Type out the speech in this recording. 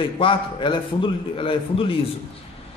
4, ela é fundo liso.